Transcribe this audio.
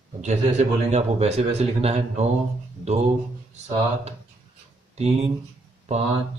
अब जैसे जैसे बोलेंगे आपको वैसे वैसे लिखना है। 9 2 7 3 5।